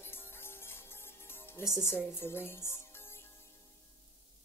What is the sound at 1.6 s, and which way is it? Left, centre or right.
A woman's voice, left.